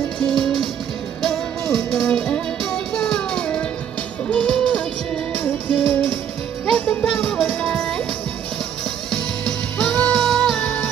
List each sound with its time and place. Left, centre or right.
0.2 s music: centre
5.4 s music: left
7.6 s music: centre
10.0 s music: centre